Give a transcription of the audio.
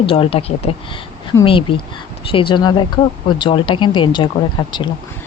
জলটা খেতে মেবি, তো সেই জন্য দেখো ও জলটা কিন্তু এনজয় করে খাচ্ছিলো।